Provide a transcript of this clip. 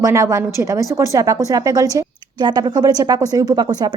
બનાવવાનું છે. તો હવે શું કરશું? આ પાકોસર આપે ગયેલ છે, જે આ તો આપણે ખબર છે, પાકોસર ઊભું પાકોસર આપણે.